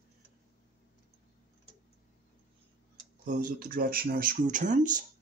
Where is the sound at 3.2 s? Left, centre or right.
Right.